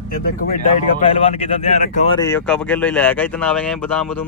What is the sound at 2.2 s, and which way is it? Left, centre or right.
Speech, centre.